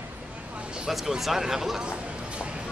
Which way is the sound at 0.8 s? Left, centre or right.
Centre.